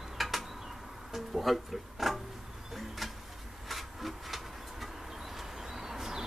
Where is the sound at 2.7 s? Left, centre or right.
Centre.